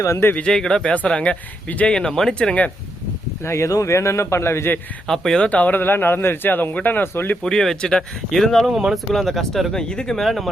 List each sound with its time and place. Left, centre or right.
0.4 s speech: centre
1.9 s speech: centre
3.4 s a man's voice: left
5.0 s speech: centre
5.4 s speech: left
5.7 s a man's voice: left
7.4 s speech: centre
8.7 s speech: centre
9.1 s speech: centre
10.2 s speech: centre